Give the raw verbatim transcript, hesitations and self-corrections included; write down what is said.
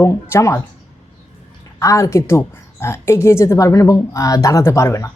এবং জামাত আর কিন্তু এগিয়ে যেতে পারবে না এবং দাঁড়াতে পারবে না।